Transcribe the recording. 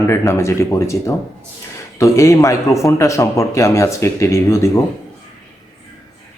100 নামে যেটি পরিচিত। তো এই মাইক্রোফোনটা সম্পর্কে আমি আজকে একটি রিভিউ দিব।